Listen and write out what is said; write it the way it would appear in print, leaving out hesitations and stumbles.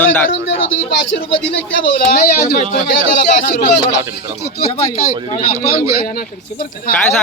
करून देतो. तुम्ही 500 रुपये दिले त्या भाऊला? नाही अजून. द्या त्याला 500 रुपये. काय? काय?